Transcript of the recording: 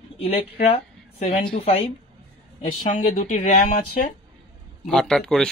Electra 725, এর সঙ্গে দুটি র্যাম আছে। 8 8 করে।